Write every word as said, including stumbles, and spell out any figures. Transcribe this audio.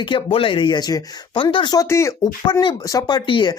બોલાઈ રહ્યા છે. પંદરસોથી ઉપરની સપાટીએ.